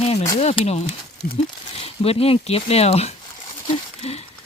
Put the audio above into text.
ห้งเลยเด้อพี่น้อง เบิดแห้งเก็บแล้ว